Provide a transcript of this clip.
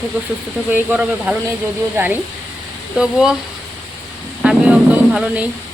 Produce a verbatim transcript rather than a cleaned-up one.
থেকো, সুস্থ থেকো। এই গরমে ভালো নেই যদিও জানি, তবুও আমিও একদম ভালো নেই।